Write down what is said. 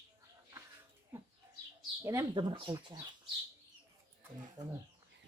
Gene mi dımırık olacak? Sana.